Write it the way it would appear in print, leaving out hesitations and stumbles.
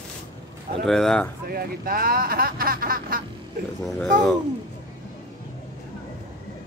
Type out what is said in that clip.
Enredada. Se va a quitar. Se enredó.